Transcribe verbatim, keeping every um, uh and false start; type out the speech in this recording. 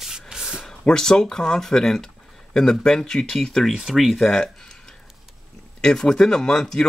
We're so confident in the BenQ T thirty-three that if within a month you